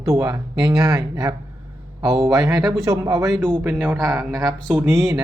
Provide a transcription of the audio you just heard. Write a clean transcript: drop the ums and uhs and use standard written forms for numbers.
ตัวง่ายๆนะครับ เอาไว้ให้ท่านผู้ชมเอาไว้ดูเป็นแนวทางนะครับ สูตรนี้นะ